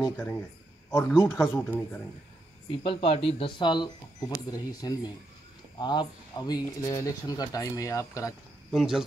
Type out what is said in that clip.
नहीं करेंगे और लूट खसूट नहीं करेंगे। पीपल पार्टी 10 साल हुकूमत में रही सिंध में, आप अभी इलेक्शन का टाइम है, आप कराची उन जल।